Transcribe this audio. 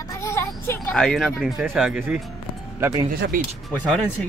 Hay una princesa, que sí. La princesa Peach. Pues ahora enseguida.